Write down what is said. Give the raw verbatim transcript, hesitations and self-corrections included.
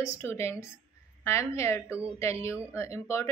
Students, I am here to tell you uh, important.